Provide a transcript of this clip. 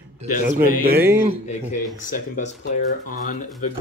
Desmond Bane, aka second best player on the